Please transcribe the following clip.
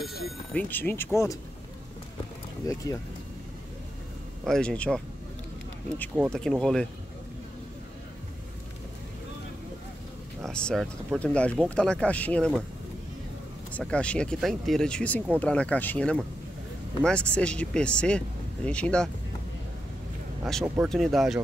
20 conto? Deixa eu ver aqui, ó. Olha aí, gente, ó. 20 conto aqui no rolê. Ah, certo. Oportunidade. Bom que tá na caixinha, né, mano? Essa caixinha aqui tá inteira. É difícil encontrar na caixinha, né, mano? Por mais que seja de PC, a gente ainda acha uma oportunidade, ó.